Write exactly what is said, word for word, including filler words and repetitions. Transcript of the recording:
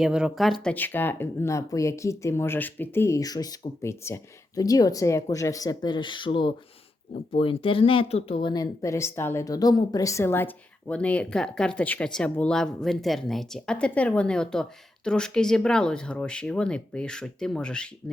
Єврокарточка, на, по якій ти можеш піти і щось купитися. Тоді, оце як уже все перейшло по інтернету, то вони перестали додому присилати. Вони, ка- карточка ця була в інтернеті. А тепер вони ото трошки зібралось гроші, і вони пишуть, ти можеш.